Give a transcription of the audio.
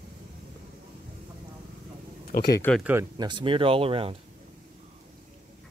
Okay, good, good. Now smear it all around.